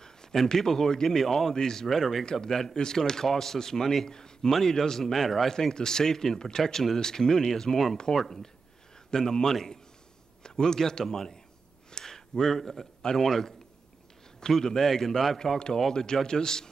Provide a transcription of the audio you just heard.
And people who are giving me all these rhetoric of that it's going to cost us money, money doesn't matter. I think the safety and protection of this community is more important than the money. We'll get the money. I don't want to clue the bag, but I've talked to all the judges.